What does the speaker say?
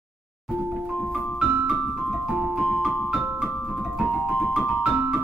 (no speech)